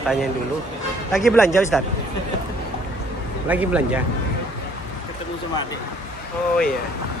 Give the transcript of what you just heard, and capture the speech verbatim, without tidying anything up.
Tanyain dulu. Lagi belanja, Ustaz? Lagi belanja? Ketemu sama adik. Oh iya.